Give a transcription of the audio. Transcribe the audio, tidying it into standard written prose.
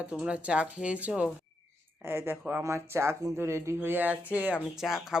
তোমরা চা খেয়েছো? এই দেখো আমার চা কিন্তু রেডি হয়ে আছে, আমি চা খাবো।